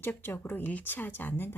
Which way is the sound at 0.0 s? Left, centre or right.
Left.